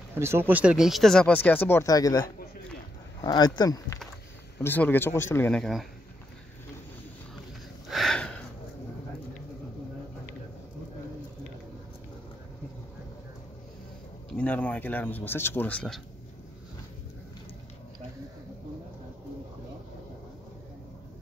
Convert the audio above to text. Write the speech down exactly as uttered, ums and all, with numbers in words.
Risol qo'shtirilgan, ikkita zapaskasi bor tagida. Ha, aytdim. Risolgacha qo'shtirilgan ekan. Minarmon akalarimiz bo'lsa chiqaverasizlar.